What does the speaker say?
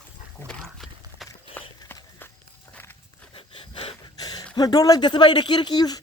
আমার ডর লাগতেছে ভাই, এটা কি? কি?